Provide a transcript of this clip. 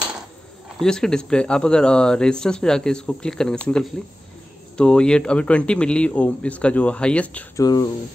ये इसकी डिस्प्ले, आप अगर रेजिस्टेंस पे जाके इसको क्लिक करेंगे, सिंगल क्लिक, तो ये अभी 20 मिली ओम इसका जो हाईएस्ट जो।